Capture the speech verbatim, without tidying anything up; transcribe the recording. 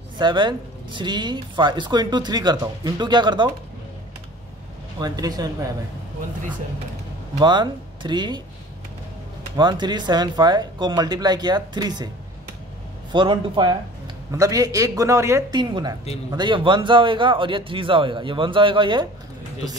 Seven three five, इसको into three करता हूँ। इंटू क्या करता हूँ? One three seven five है। One three seven five. One three one three seven five को मल्टीप्लाई किया थ्री से, four one two five है। मतलब ये एक गुना और ये तीन गुना है, मतलब ये वन जा होएगा और ये थ्री जा होएगा, ये वन जा होएगा ये। तो।